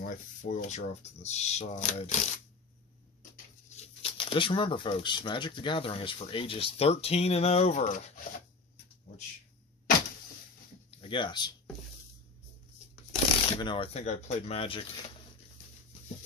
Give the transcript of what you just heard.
My foils are off to the side. Just remember, folks, Magic the Gathering is for ages 13 and over. Which, I guess. Even though I think I played Magic.